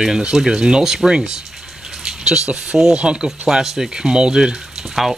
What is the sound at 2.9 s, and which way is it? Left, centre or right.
Speech, right.